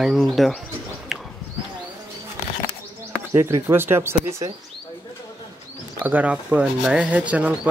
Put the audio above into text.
And एक request है आप सभी से, अगर आप नए हैं चैनल पर।